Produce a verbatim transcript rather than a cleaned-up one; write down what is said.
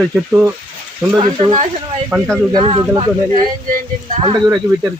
చెట్టు, రెండో చెట్టు, పంటకు గెలలు గెలలు అనేది పంటకు పెట్టారు.